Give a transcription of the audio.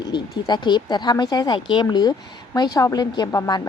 ลิงก์ที่ใต้คลิป แต่ถ้าไม่ใช่สายเกมหรือไม่ชอบเล่นเกมประมาณ